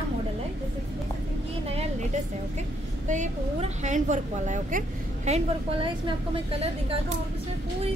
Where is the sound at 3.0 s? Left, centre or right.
Right.